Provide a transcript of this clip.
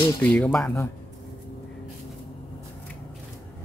Tùy các bạn thôi.